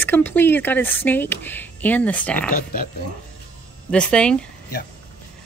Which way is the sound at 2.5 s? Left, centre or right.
Left.